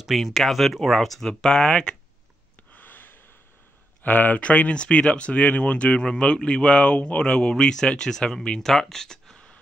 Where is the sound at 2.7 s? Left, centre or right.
Left.